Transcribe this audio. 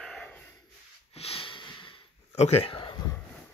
Okay.